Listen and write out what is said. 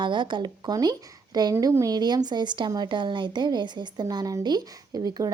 బాగా కలుపుకొని 2 medium size టమాటాలను అయితే వేసేస్తున్నానండి. ఇవి కూడా.